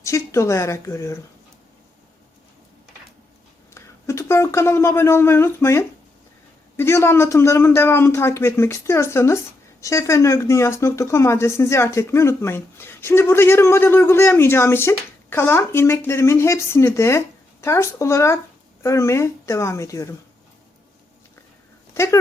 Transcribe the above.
Çift dolayarak örüyorum. YouTube kanalıma abone olmayı unutmayın. Videolu anlatımlarımın devamını takip etmek istiyorsanız şerifeninörgüdünyası.com adresini ziyaret etmeyi unutmayın. Şimdi burada yarım model uygulayamayacağım için kalan ilmeklerimin hepsini de ters olarak örmeye devam ediyorum. Tekrar